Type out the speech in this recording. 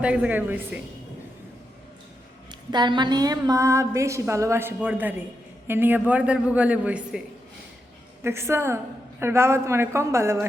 এক জায়গায় বইছে। তার মানে মা বেশি ভালোবাসে বর্দারে, এদিকে বর্দার ভূগোলে বইছে, দেখছো? আর বাবা তোমার কম ভালোবাসে।